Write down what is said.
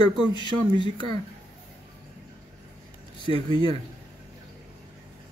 Quelconque champ musical. C'est réel.